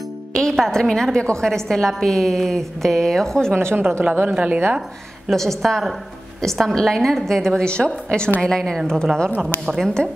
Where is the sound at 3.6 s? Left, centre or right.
Right.